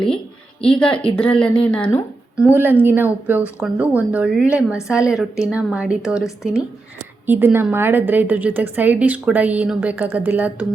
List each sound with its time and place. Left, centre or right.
0.6 s a woman's voice: centre